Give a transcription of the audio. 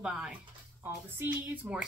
Buy all the seeds, more.